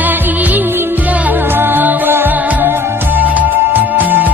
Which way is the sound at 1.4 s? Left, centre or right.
Right.